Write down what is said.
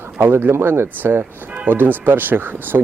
Але для мене це один з перших.